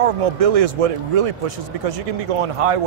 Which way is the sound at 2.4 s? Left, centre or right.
Right.